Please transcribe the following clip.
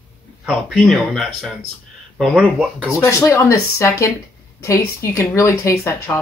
jalapeno in that sense. But I wonder what goes Especially on the second taste, you can really taste that chocolate.